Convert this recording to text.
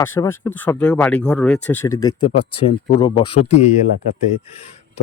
আশেপাশে কিন্তু সব জায়গায় বাড়িঘর রয়েছে, সেটি দেখতে পাচ্ছেন। পুরো বসতি এই এলাকাতে। তো।